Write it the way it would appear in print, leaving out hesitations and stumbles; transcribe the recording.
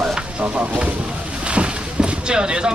300块。这一个。